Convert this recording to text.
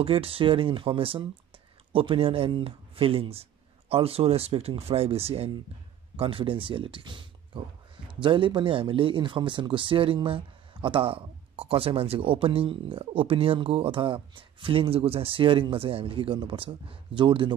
Advocate sharing information, opinion and feelings, also respecting privacy and confidentiality हो। जहिले पनि हामीले इन्फर्मेसनको सेयरिङमा अथवा कसै मान्छेको ओपिनियनको अथवा फिलिङ्सको चाहिँ सेयरिङमा चाहिँ हामीले के गर्नुपर्छ, जोड दिनु।